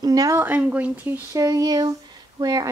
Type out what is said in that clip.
Now I'm going to show you where